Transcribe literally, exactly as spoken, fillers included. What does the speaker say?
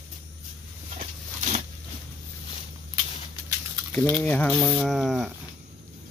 Kini iyang mga.